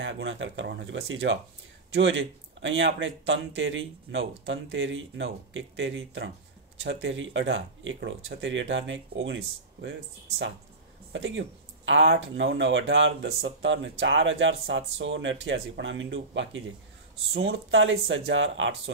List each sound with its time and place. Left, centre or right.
0.0 s speech: right
11.1 s speech: right